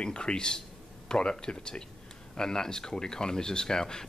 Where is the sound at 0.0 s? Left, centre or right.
Centre.